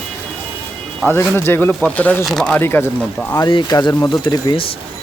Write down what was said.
আজ কিন্তু যেগুলো প্রত্যেকটা আছে সব আরি কাজের মধ্যে, আরি কাজের মধ্যে থ্রি পিস।